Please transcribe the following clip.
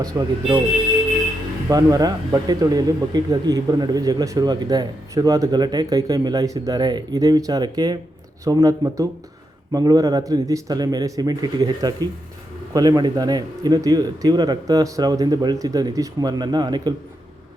ವಾಸವಾಗಿದ್ದರು. ಭಾನುವಾರ ಬಟ್ಟೆ ತೊಳೆಯಲು ಬಕೆಟ್ಗಾಗಿ ಇಬ್ಬರ ನಡುವೆ ಜಗಳ ಶುರುವಾಗಿದೆ. ಶುರುವಾದ ಗಲಾಟೆ ಕೈ ಕೈ ಮಿಲಾಯಿಸಿದ್ದಾರೆ. ಇದೇ ವಿಚಾರಕ್ಕೆ ಸೋಮನಾಥ್ ಮತ್ತು ಮಂಗಳವಾರ ರಾತ್ರಿ ನಿತೀಶ್ ತಲೆ ಮೇಲೆ ಸಿಮೆಂಟ್ ಇಟ್ಟಿಗೆ ಎತ್ತಾಕಿ ಕೊಲೆ ಮಾಡಿದ್ದಾನೆ. ಇನ್ನು ತೀವ್ರ ರಕ್ತಸ್ರಾವದಿಂದ ಬಳಲುತ್ತಿದ್ದ ನಿತೀಶ್ ಕುಮಾರ್ನನ್ನು ಆನೇಕಲ್.